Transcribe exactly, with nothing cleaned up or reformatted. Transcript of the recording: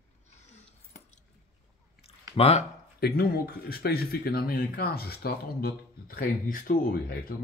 Maar ik noem ook specifiek een Amerikaanse stad, omdat het geen historie heeft.